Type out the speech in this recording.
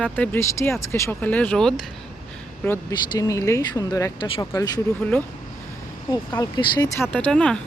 রাতে বৃষ্টি, আজকে সকালে রোদ, রোদ বৃষ্টি মিলেই সুন্দর একটা সকাল শুরু হলো। ও কালকে সেই ছাতাটা না।